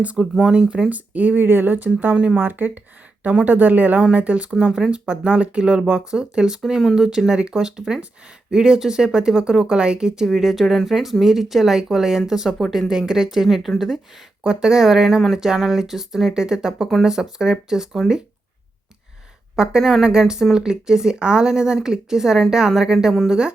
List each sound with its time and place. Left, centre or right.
0.2 s speech: centre
0.9 s speech: right
1.4 s speech: right; by 10.2 s centre
10.2 s speech: centre
14.4 s speech: centre
19.8 s speech: centre
20.1 s speech: centre